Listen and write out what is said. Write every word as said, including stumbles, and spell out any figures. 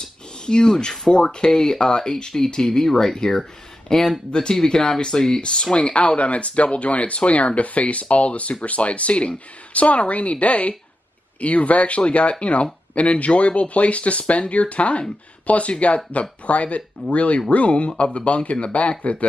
Huge four K uh, H D T V right here. And the T V can obviously swing out on its double jointed swing arm to face all the Superslide seating. So on a rainy day, you've actually got, you know, an enjoyable place to spend your time. Plus you've got the private, really, room of the bunk in the back that the